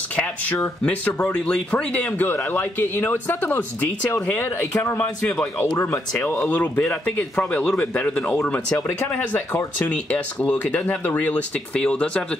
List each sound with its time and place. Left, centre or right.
0.1 s speech: centre
2.2 s speech: left
4.9 s speech: centre
5.8 s speech: left
6.5 s speech: left